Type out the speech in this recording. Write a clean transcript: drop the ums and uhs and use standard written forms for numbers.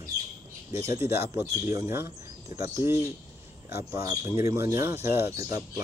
Jadi saya tidak upload videonya, tetapi pengirimannya saya tetap.